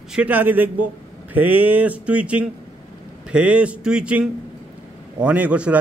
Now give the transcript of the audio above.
সেটা আগে দেখব। Face twitching, face twitching অনেক ওষুধ।